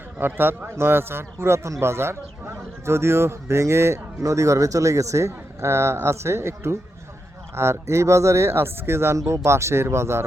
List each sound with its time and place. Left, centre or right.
0.2 s speech: right